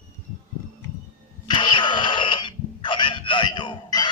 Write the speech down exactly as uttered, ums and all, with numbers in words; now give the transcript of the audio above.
仮面ライド。